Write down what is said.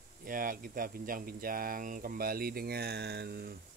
Ya, kita bincang-bincang kembali dengan